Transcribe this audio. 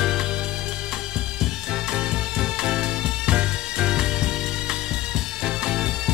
(no speech)